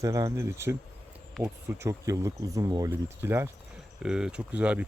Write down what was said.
Sevenler için otsu çok yıllık uzun boylu bitkiler. Çok güzel bir